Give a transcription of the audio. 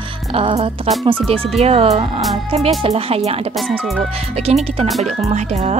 Terapung sedia-sedia. Kan biasalah yang ada pasang surut. Okey, ni kita nak balik rumah dah.